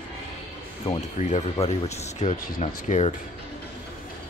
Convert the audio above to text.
Going to greet everybody, which is good. She's not scared.